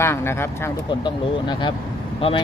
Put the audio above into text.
างนะครับ ช่างทุกคนต้องรู้นะครับเพราะไม่